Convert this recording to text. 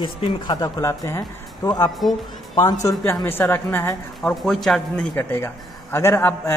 में खाता खुलाते हैं तो आपको 500 रुपया हमेशा रखना है और कोई चार्ज नहीं कटेगा। अगर आप